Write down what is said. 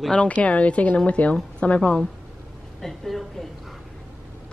I don't care. You're taking them with you. It's not my problem. Espero que.